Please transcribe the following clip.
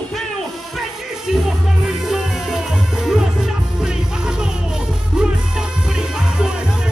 Pero bellísimo Carrizo. Lo está privado, lo está privado este.